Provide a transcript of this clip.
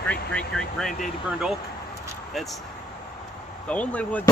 Great, great, great granddaddy burned oak. That's the only wood.